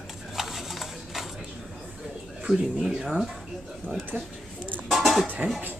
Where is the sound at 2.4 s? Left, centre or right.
Centre.